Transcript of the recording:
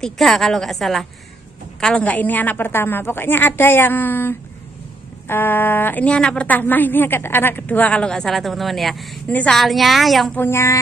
Tiga kalau nggak salah. Kalau nggak ini anak pertama. Pokoknya ada yang ini anak pertama, ini anak kedua kalau nggak salah teman-teman ya. Ini soalnya yang punya.